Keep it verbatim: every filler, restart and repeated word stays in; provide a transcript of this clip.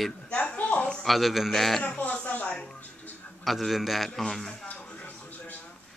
That falls, Other than that, it's gonna fall on somebody. other than that, um.